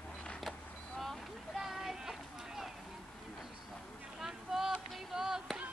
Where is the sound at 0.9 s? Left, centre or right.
Centre.